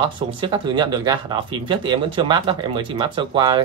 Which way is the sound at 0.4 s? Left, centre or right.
Centre.